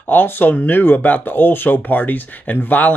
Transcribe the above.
Also knew about the Olsho parties and violent